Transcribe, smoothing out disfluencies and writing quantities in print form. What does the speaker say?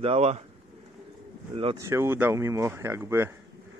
Udała. Lot się udał mimo jakby.